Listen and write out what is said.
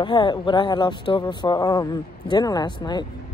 I had what I had left over for dinner last night.